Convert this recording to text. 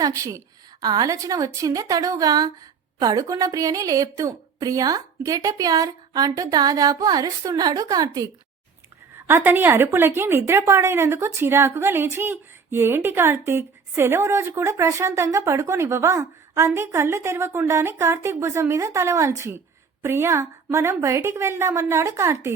సాక్షి. ఆలోచన వచ్చిందే తడువుగా పడుకున్న ప్రియని లేపుతూ, ప్రియా గెటప్ యార్ అంటూ దాదాపు అరుస్తున్నాడు కార్తీక్. అతని అరుపులకి నిద్రపాడైనందుకు చిరాకుగా లేచి, ఏంటి కార్తీక్, సెలవు రోజు కూడా ప్రశాంతంగా పడుకోనివ్వవా అంది కళ్ళు తెరవకుండానే కార్తీక్ భుజం మీద తలవాల్చి. ప్రియా, మనం బయటికి వెళ్దామన్నాడు కార్తీక్.